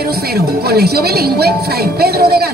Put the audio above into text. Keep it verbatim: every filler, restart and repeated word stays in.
Cero, Colegio Bilingüe Fray Pedro de Gante.